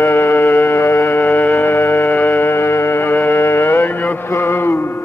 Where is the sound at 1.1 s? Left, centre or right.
Left.